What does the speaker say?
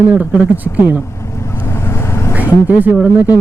ഇടയ്ക്കിടയ്ക്ക് ചെക്ക് ചെയ്യണം. In case ഇവിടെ നിന്നൊക്കെ.